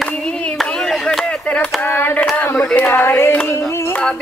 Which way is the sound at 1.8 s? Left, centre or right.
Left.